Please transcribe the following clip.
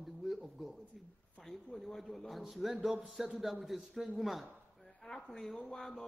The way of God. Ó ti fà yín kúrò níwájú Ọlọ́run. And she ended up settled down with a strange woman. Arákùnrin ó wá lọ.